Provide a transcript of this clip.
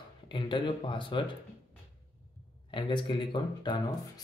Enter your password and guys click on turn off.